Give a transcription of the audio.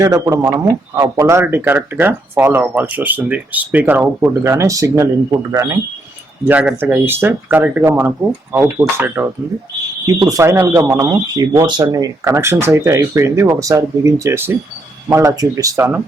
చేసేటప్పుడు మనము ఆ పొలారిటీ కరెక్ట్గా ఫాలో అవ్వాల్సి వస్తుంది. స్పీకర్ అవుట్పుట్ కానీ సిగ్నల్ ఇన్పుట్ కానీ జాగ్రత్తగా ఇస్తే కరెక్ట్గా మనకు అవుట్పుట్ సెట్ అవుతుంది. ఇప్పుడు ఫైనల్గా మనము ఈ బోర్డ్స్ అన్ని కనెక్షన్స్ అయితే అయిపోయింది. ఒకసారి బిగించేసి మళ్ళీ చూపిస్తాను.